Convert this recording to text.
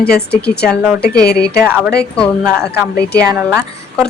Just കിച്ചണിലോട്ട് കയറിയിട്ട് അവിടെയൊക്കെ ഒന്ന് കംപ്ലീറ്റ് ചെയ്യാനുള്ള കുറച്ച്.